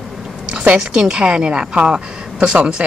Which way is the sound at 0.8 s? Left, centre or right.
Centre.